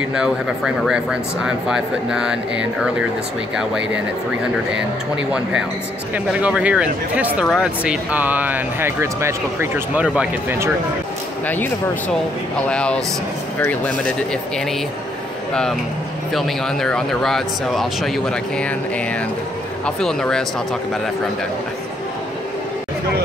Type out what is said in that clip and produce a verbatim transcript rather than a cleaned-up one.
You know, have a frame of reference, I'm five foot nine, and earlier this week I weighed in at three hundred twenty-one pounds. I'm gonna go over here and test the ride seat on Hagrid's Magical Creatures Motorbike Adventure. Now, Universal allows very limited, if any, um, filming on their on their rides, so I'll show you what I can, and I'll fill in the rest. I'll talk about it after I'm done.